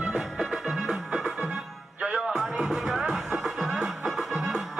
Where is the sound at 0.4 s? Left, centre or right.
Centre.